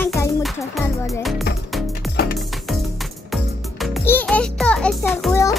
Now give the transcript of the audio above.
Que hay muchos árboles. Y esto es el ruido.